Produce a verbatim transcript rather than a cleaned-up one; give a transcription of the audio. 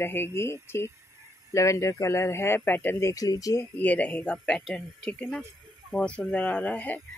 रहेगी, ठीक। Lavender colour है, पैटर्न देख लीजिए, ये रहेगा पैटर्न, ठीक है ना, बहुत सुंदर आ रहा है।